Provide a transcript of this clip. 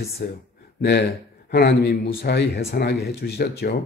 했어요. 네, 하나님이 무사히 해산하게 해주셨죠.